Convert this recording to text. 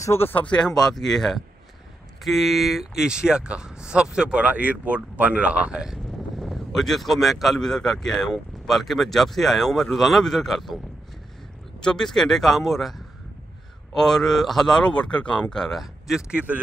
इस वक्त सबसे अहम बात यह है कि एशिया का सबसे बड़ा एयरपोर्ट बन रहा है और जिसको मैं कल विज़िट करके आया हूँ, बल्कि मैं जब से आया हूँ मैं रोज़ाना विज़िट करता हूँ। 24 घंटे काम हो रहा है और हज़ारों वर्कर काम कर रहा है, जिसकी।